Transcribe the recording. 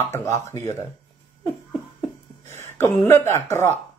ទាំងអស់គ្នាទៅ គំនិតអាក្រក់។